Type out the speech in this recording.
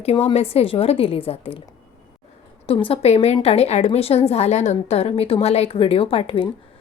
किंवा मेसेजवर दिली जातील. तुमचं पेमेंट आणि ॲडमिशन झाल्यानंतर मी तुम्हाला एक व्हिडिओ पाठवीन.